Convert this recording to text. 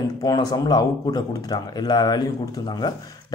போன சம்மில் அவுட்புட்டை கொடுத்துட்டாங்க, எல்லா வேல்யூயும் கொடுத்துருந்தாங்க.